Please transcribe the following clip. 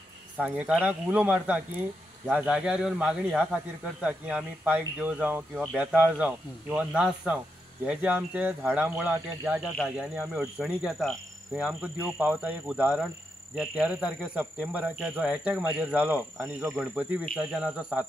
सांगेकाराक उलो मारता की ह्या जाग्यार येवन मागणी ह्या खातीर करता की आमी पायक देव जावं किंवा बेताळ जावं किंवा नाच जावं, हे जे आमचे झाडां मुळां किंवा ज्या ज्या जाग्यांनी आमी अडचणीक येता थंय आमकां देव पावता. एक उदाहरण, जे 13 तारखेर सप्टेंबराचे जो एटॅक म्हाजेर जालो आनी जो गणपती विसर्जनाचो 7.